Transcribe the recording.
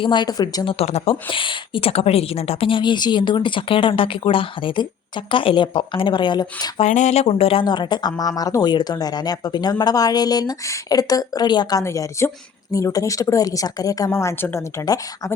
ആദ്യമായിട്ട് ഫ്രിഡ്ജൊന്ന് തുറന്നപ്പം ഈ ചക്കപ്പഴം ഇരിക്കുന്നുണ്ട്. അപ്പം ഞാൻ വിചാരിച്ചു എന്തുകൊണ്ട് ചക്കയുടെ ഉണ്ടാക്കിക്കൂടാ, അതായത് ചക്ക ഇലയപ്പം അങ്ങനെ പറയാമല്ലോ. വയണയില കൊണ്ടുവരാമെന്ന് പറഞ്ഞിട്ട് അമ്മ മറന്നുപോയി എടുത്തുകൊണ്ട് വരാനേ. അപ്പോൾ പിന്നെ നമ്മുടെ വാഴയിലയിൽ നിന്ന് എടുത്ത് റെഡിയാക്കാമെന്ന് വിചാരിച്ചു. നീലൂട്ടനെ ഇഷ്ടപ്പെടുമായിരിക്കും. ശർക്കരയൊക്കെ അമ്മ വാങ്ങിച്ചുകൊണ്ട് വന്നിട്ടുണ്ട്. അപ്പം.